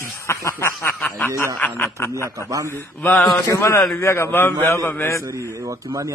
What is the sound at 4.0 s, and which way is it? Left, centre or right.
A man's voice, left.